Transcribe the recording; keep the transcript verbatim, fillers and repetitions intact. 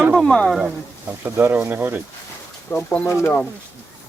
Бумага. Там ще дерево не горить. Там по нулям.